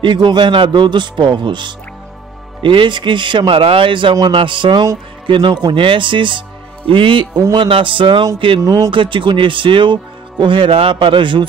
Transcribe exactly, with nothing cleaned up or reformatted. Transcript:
e governador dos povos. Eis que chamarás a uma nação que não conheces, e uma nação que nunca te conheceu correrá para junto.